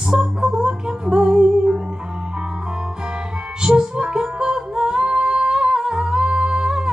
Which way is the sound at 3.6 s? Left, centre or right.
Right.